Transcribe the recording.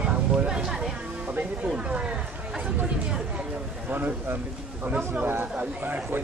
Konnichiwa.